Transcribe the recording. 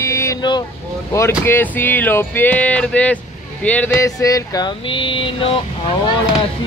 Porque si lo pierdes, pierdes el camino. Ahora sí.